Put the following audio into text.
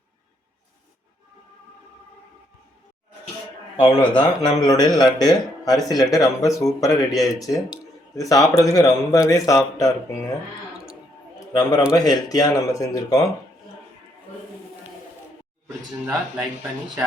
அவ்வளோதான், நம்மளுடைய லட்டு, அரிசி லட்டு ரொம்ப சூப்பராக ரெடி ஆயிடுச்சு. இது சாப்பிட்றதுக்கு ரொம்பவே சாஃப்டாக இருக்குங்க. ரொம்ப ரொம்ப ஹெல்த்தியாக நம்ம செஞ்சுருக்கோம். பிடிச்சிருந்தா லைக் பண்ணி ஷேர்.